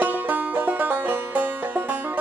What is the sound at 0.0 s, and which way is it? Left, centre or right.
Music, right.